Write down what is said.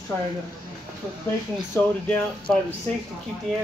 Trying to put baking soda down by the sink to keep the